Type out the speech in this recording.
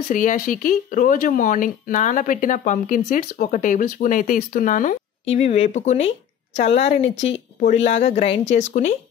శ్రీయాషికి రోజు మార్నింగ్ నానబెట్టిన pumpkin seeds 1 table spoon అయితే ఇస్తున్నాను. ఇవి వేపుకుని చల్లారనిచ్చి పొడిలాగా గ్రైండ్ చేసుకుని.